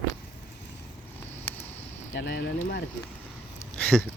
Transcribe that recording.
त्याला येणार नाही मार्केट.